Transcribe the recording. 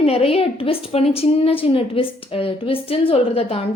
நிறைய ட்விஸ்ட் பண்ணி சின்ன சின்ன ட்விஸ்ட்டுன்னு சொல்கிறத தாண்டி.